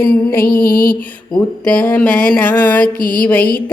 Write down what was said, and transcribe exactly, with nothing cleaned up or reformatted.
என்னை உத்தமனாக்கி.